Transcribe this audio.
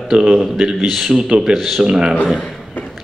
Del vissuto personale.